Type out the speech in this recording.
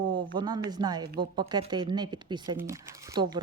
Вона не знає, бо пакети не підписані, хто.